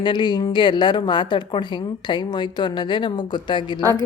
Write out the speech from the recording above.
Finally ಹಿಂಗೆ ಎಲ್ಲರೂ ಮಾತಾಡ್ಕೊಂಡು ಹೆಂಗೆ ಟೈಮ್ ಹೋಯ್ತು ಅನ್ನೋದೇ ನಮಗೆ ಗೊತ್ತಾಗಿಲ್ಲ. ಹಾಗೆ.